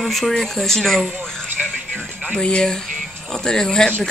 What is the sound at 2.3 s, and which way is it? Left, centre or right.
Speech, centre.